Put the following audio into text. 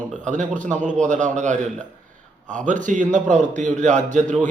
അതിനെക്കുറിച്ച് നമ്മൾ ബോധപ്പെടേണ്ട കാര്യമില്ല. അവർ ചെയ്യുന്ന പ്രവൃത്തി ഒരു രാജ്യദ്രോഹി.